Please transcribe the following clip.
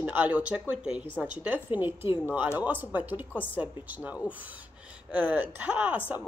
Ali očekujte ih, znači definitivno, ali ova osoba je toliko sebična, uf. Da, samo.